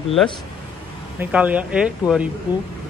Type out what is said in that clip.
Ini Calya E 2000.